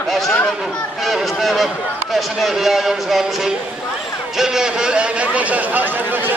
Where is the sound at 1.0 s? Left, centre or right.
Centre.